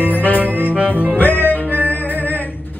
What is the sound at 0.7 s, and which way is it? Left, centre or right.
Music, right.